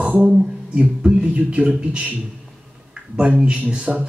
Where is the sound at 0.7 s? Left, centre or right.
Right.